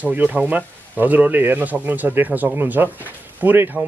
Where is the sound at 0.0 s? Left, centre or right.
Right.